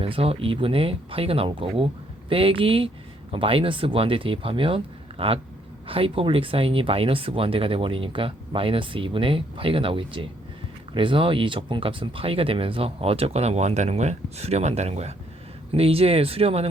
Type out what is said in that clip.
되면서 2분의 파이가 나올 거고 빼기 마이너스 무한대 대입하면 hyperbolic sine이 마이너스 무한대가 돼버리니까 마이너스 2분의 파이가 나오겠지. 그래서 이 적분값은 파이가 되면서 어쨌거나 뭐 한다는 거야? 수렴한다는 거야. 근데 이제 수렴하는